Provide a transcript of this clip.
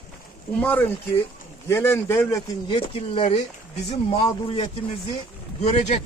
Umarım ki gelen devletin yetkilileri bizim mağduriyetimizi görecek.